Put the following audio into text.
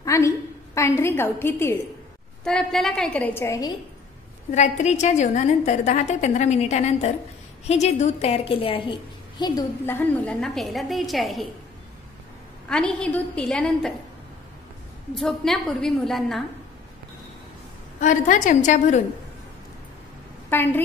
आणि पांढरी गावठी तीळ. तर आपल्याला काय करायचे आहे, रात्रीच्या जेवणानंतर 10 ते 15 मिनिटानंतर हे जे दूध तयार केले आहे हे दूध लहान मुलांना प्यायला द्यायचे आहे. आणि हे दूध पिल्यानंतर झोपण्यापूर्वी मुलांना अर्धा चमचा भरून पांढरी